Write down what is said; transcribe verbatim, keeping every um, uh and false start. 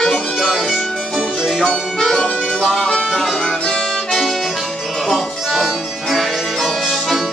Kwam thuis, onze Jan kwam laat naar huis. Wat vond hij op zijn